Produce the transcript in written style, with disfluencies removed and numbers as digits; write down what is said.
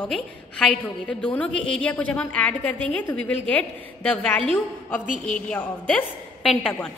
हो गई, हाइट हो गई। तो दोनों के एरिया को जब हम ऐड कर देंगे तो we will get the value of the area of this pentagon.